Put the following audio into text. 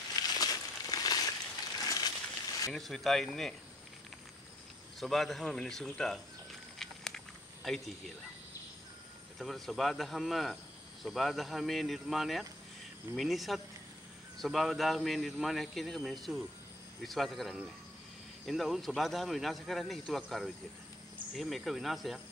මිනිස්සු හිතා ඉන්නේ සොබාදහම මිනිසුන්ට අයිති කියලා. එතකොට සොබාදහමේ නිර්මාණයක් මිනිසත් සොබාදහමේ නිර්මාණයක් කියන එක මිනිස්සු විශ්වාස කරන්නේ නැහැ. එහෙනම් ඔවුන් සොබාදහම විනාශ කරන්නේ හිතුවක්කාර විදියට. එහෙම එක විනාශයක්.